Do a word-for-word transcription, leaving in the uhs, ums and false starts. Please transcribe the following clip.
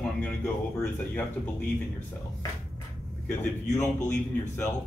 What I'm gonna go over is that you have to believe in yourself. Because if you don't believe in yourself,